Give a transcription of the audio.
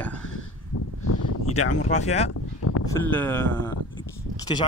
يدعموا الرافعة في كي تجعل.